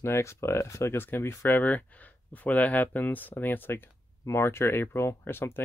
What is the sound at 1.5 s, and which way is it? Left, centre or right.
Speech, left.